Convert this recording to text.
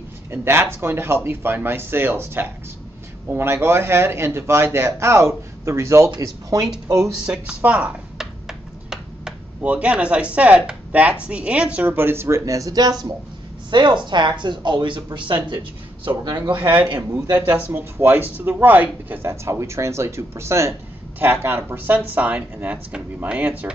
And that's going to help me find my sales tax. Well, when I go ahead and divide that out, the result is 0.065. Well, again, as I said, that's the answer, but it's written as a decimal. Sales tax is always a percentage. So we're going to go ahead and move that decimal twice to the right, because that's how we translate to percent, tack on a percent sign, and that's going to be my answer.